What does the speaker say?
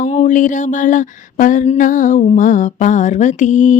మౌళిరబళ పర్ణ Uma Parvati.